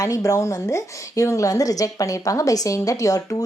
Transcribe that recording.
Annie Brown வந்து இவங்களை வந்து ரிஜெக்ட் பண்ணியிருப்பாங்க by saying that you are too.